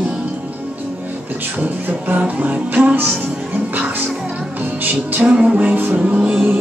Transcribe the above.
The truth about my past, impossible. She turned away from me.